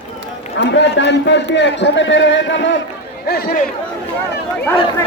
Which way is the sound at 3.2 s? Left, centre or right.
Left.